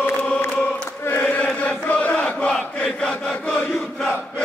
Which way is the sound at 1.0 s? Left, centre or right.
Left.